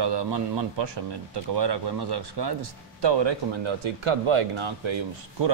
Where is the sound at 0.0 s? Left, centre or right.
Right.